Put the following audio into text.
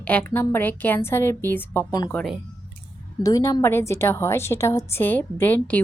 এক নম্বরে ক্যান্সারের বীজ বপন করে। দুই নম্বরে যেটা হয় সেটা হচ্ছে ব্রেন।